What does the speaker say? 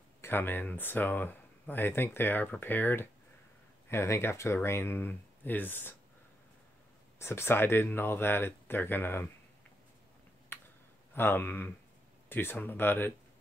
come in. So I think they are prepared. And I think after the rain is subsided and all that, they're gonna do something about it.